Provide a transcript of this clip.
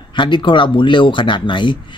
ฮาร์ดดิสก์ของเราหมุนเร็วขนาดไหน